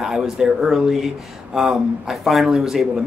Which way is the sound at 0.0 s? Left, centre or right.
Centre.